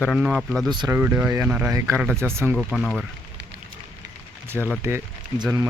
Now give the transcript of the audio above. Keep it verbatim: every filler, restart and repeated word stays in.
मित्रांनो, आपला दुसरा व्हिडिओ येणार आहे करडाच्या संगोपनावर, ज्याला ते जन्म.